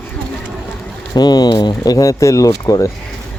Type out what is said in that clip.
এখানে তেল লোড করে।